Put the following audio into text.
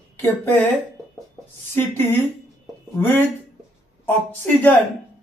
Capacity with oxygen.